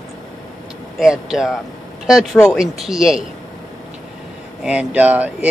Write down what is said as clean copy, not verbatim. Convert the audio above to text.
at Petro and TA. And